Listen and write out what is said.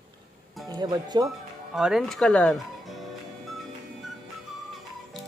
ये है बच्चों ऑरेंज कलर।